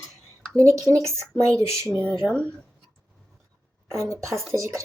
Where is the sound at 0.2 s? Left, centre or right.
Right.